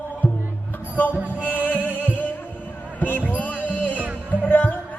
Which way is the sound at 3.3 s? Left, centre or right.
Left.